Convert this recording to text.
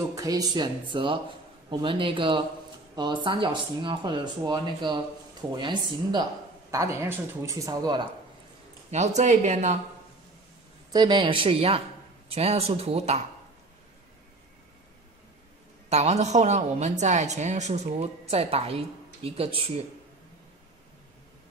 可以选择我们那个三角形啊，或者说那个椭圆形的打点样式图去操作的。然后这边呢，这边也是一样，全样式图打完之后呢，我们在全样式图再打一个区。